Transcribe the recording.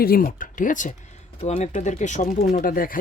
Remote, ঠিক আছে? তো আমি আপনাদেরকে সম্পূর্ণটা দেখাই।